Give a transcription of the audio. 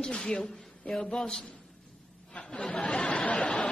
Interview, they were both.